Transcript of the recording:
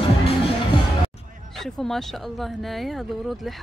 شوفوا ما شاء الله هنايا هاد الورود اللي.